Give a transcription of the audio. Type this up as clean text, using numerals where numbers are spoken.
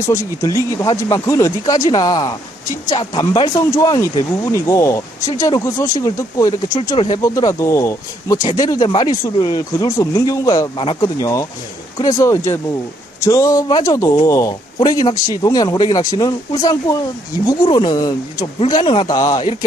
소식이 들리기도 하지만 그건 어디까지나 진짜 단발성 조항이 대부분이고 실제로 그 소식을 듣고 이렇게 출조를 해보더라도 뭐 제대로 된 마리수를 거둘 수 없는 경우가 많았거든요. 그래서 이제 뭐 저마저도 호래기 낚시, 동해안 호래기 낚시는 울산권 이북으로는 좀 불가능하다 이렇게.